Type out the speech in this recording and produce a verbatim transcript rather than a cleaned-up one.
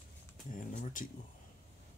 And number two.